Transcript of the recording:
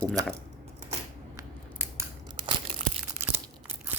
คุ้มแล้วครับ